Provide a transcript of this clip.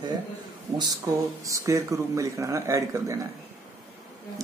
है उसको स्क्वायर के रूप में लिखना है, ऐड कर देना है।